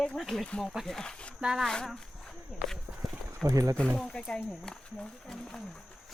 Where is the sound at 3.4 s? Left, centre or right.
Right.